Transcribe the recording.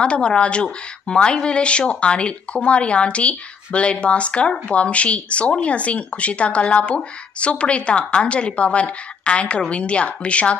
Madhavaraju, my village show Anil, Kumari aunty, bullet Bhaskar, Vamsi, Sonia Singh, Kushitha Kallapu, Supreetha, Anjali Pavan, anchor Vindhya, Visakha.